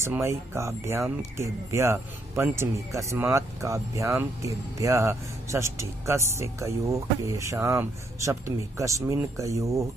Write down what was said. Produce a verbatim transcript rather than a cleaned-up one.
कस्मै काभ्यां केभ्यः। पंचमी कस्मात् काभ्यां केभ्यः। षष्ठी कस्य कयोः केषां। सप्तमी कस्मिन् कयोः।